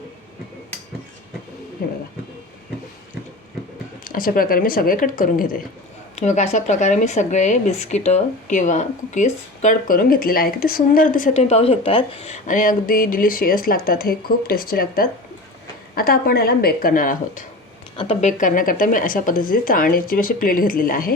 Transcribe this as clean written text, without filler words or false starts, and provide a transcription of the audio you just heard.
हे बघा, अशा प्रकारे मी सगळे कट करून घेते. हे बघा, अशा प्रकारे मी सगळे बिस्किटं किंवा कुकीज कट करून घेतलेले आहे. किती सुंदर दिसत तुम्ही पाहू शकतात आणि अगदी डिलिशियस लागतात, हे खूप टेस्टी लागतात. आता आपण याला बेक करणार आहोत. आता बेक करण्याकरता मी अशा पद्धतीची चाळणीची अशी प्लेट घेतलेली आहे.